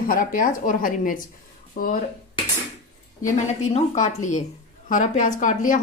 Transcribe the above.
हरा प्याज और हरी मिर्च, और ये मैंने तीनों काट लिए। हरा प्याज काट लिया।